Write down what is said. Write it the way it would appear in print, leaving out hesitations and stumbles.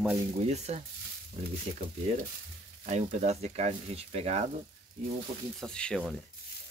Uma linguiça, uma linguiça campeira, aí um pedaço de carne que a gente pegado e um pouquinho de salsichão ali.